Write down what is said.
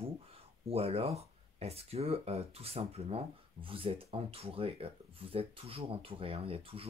Ou alors, est-ce que tout simplement, vous êtes entouré, vous êtes toujours entouré, hein, il y a toujours